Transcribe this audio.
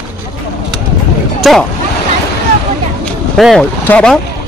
자, 자 봐.